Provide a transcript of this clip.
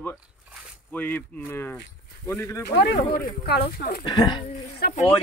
कोई वो निकले। हो रही हो, कालो। और।